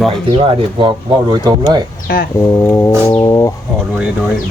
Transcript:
ไปที่ว่านี่บอกเว้าโดยตรงเลย ค่ะ โอ้ เว้าโดย